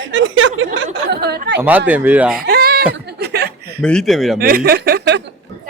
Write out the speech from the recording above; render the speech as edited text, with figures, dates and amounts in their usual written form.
အမတင်ပေးတာမေကြီးတင်ပေးတာမေကြီး။